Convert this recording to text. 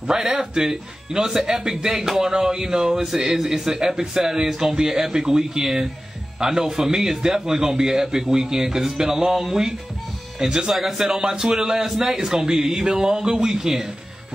Right after it, you know, it's an epic day going on. You know, it's an epic Saturday. It's going to be an epic weekend. I know for me, it's definitely going to be an epic weekend because it's been a long week. And just like I said on my Twitter last night, it's going to be an even longer weekend.